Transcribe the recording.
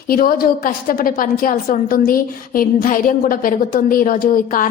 ఈ రోజు కష్టపడి పనిచేయాల్సి ఉంటుంది. ధైర్యం కూడా పెరుగుతుంది. ఈ రోజు.